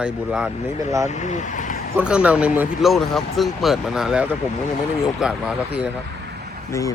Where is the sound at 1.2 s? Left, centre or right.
Left.